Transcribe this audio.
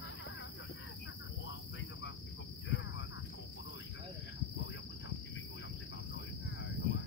無可厚非㗎嘛，個唔樣嘛，個個都而家我一本雜誌名都飲食男女，係嘛？